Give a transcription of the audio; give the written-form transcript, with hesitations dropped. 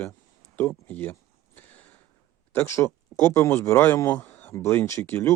То є. Так що копимо, збираємо, блинчики.